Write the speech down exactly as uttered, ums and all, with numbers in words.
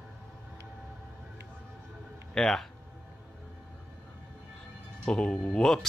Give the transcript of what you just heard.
Yeah. Oh, whoops.